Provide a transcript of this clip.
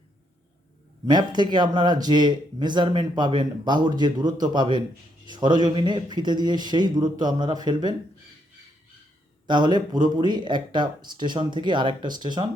Map থেকে আপনারা যে মেজারমেন্ট পাবেন, বাহুর যে দূরত্ব পাবেন, সরজমিনে ফিতে দিয়ে সেই দূরত্ব আপনারা ফেলবেন, তাহলে পুরোপুরি একটা স্টেশন থেকে আর একটা স্টেশন।